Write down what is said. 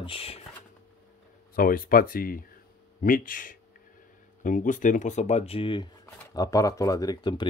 Sau ai spații mici, înguste, nu poți să bagi aparatul ăla direct în priză.